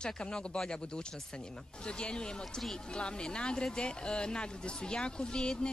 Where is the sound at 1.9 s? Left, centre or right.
Left.